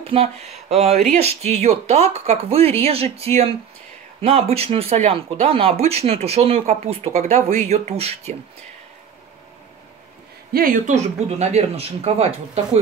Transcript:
Режьте ее так, как вы режете на обычную солянку, да, на обычную тушеную капусту, когда вы ее тушите. Я ее тоже буду, наверное, шинковать вот такой.